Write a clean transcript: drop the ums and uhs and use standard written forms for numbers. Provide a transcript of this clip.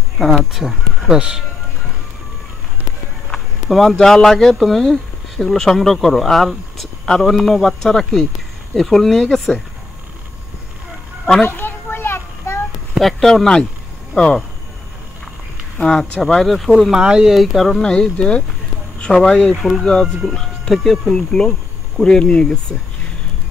আচ্ছা বেশ, তোমার যা লাগে তুমি সেগুলো সংগ্রহ করো। আর আর অন্য বাচ্চারা কি এই ফুল নিয়ে গেছে? অনেক একটাও নাই। ও আচ্ছা, বাইরের ফুল নাই এই কারণেই যে সবাই এই ফুল গাছগুলো থেকে ফুলগুলো কুড়িয়ে নিয়ে গেছে।